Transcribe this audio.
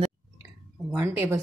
1 table.